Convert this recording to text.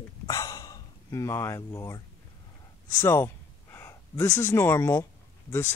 My Lord. So, this is normal. This